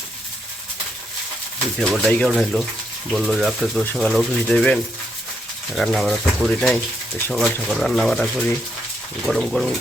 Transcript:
আবার ডাইকা উঠাইলো, বললো যে আপনি তো সকালে উঠে দেবেন, রান্না বান্না তো করি নাই, তো সকাল সকাল রান্না বান্না করি, গরম গরম।